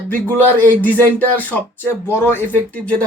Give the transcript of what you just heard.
ফ্যাব্রিকগুলোর এই ডিজাইনটার সবচেয়ে বড় এফেক্টিভ যেটা।